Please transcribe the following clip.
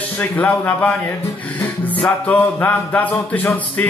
Lał na banie. Za to nam dadzą 1000.